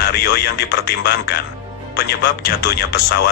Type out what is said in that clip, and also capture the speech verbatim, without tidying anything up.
Skenario yang dipertimbangkan, penyebab jatuhnya pesawat.